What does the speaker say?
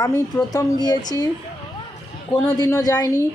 আমি প্রথম গিয়েছি, কোনো দিনও যাইনি।